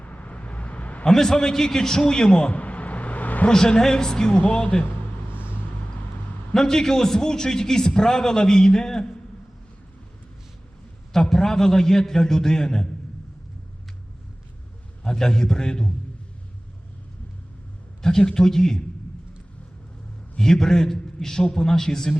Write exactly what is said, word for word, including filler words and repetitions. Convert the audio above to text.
А ми з вами тільки чуємо про Женевські угоди. Нам тільки озвучують якісь правила війни. Та правила є для людини, а для гібриду. Так як тоді гібрид ішов по нашій землі.